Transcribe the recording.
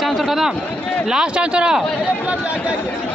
Chance खत्म, last chance.